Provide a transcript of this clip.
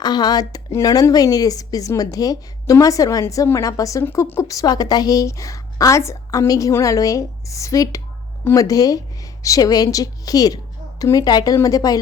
आहात नणंद वहिनी रेसिपीजमध्ये तुम्हा सर्वांचं मनापासून खूप खूप स्वागत आहे. आज आम्ही घेऊन आलो आहे स्वीटमध्ये शेवयांची खीर. तुम्ही टायटलमध्ये पाहिलं.